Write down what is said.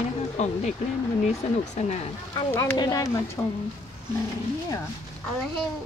นะคะของเด็กเล่นวันนี้สนุกสนาน อัน ได้มาชมไหนเหรอ เอามาให้